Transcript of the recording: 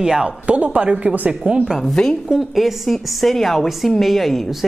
Todo aparelho que você compra vem com esse serial, esse IMEI aí. O